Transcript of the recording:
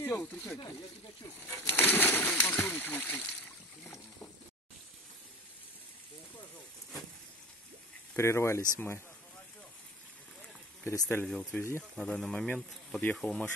Прервались мы. Перестали делать УЗИ. На данный момент подъехала машина.